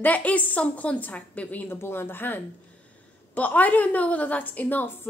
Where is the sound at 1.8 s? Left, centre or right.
Left.